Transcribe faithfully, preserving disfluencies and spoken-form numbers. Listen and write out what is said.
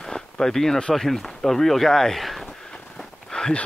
by being a fucking a real guy. These